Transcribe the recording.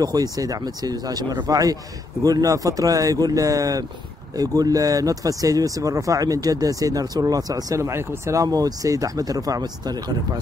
أخوي السيد أحمد السيد هاشم الرفاعي يقول فترة، يقول نطفة السيد يوسف الرفاعي من جد سيدنا رسول الله صلى الله عليه وسلم. عليكم السلام. والسيد أحمد الرفاعي من الطريق الرفاعي.